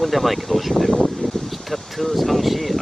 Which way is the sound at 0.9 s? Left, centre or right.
Left.